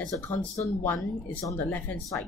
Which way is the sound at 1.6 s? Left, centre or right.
Left.